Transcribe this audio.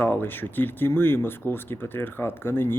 Що тільки ми, Московський патріархат, канонічний.